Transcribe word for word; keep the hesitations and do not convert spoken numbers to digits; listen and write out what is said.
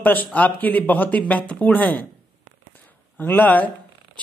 प्रश्न आपके लिए बहुत ही महत्वपूर्ण है। अगला है।